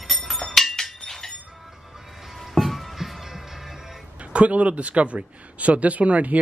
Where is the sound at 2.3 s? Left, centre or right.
Centre.